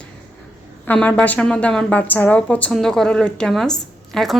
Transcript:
আমার বাসার মধ্যে আমার বাচ্চারাও পছন্দ করে লইট্টা মাছ। এখন।